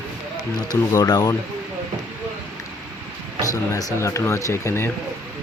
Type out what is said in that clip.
নতুন গোডাউন, সব মেশিন লাটানো আছে এখানে।